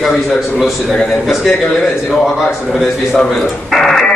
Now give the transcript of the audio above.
Ka 5-9 plussidega, nii et kas keegi oli veel siin OH8 4 5 Tarvil?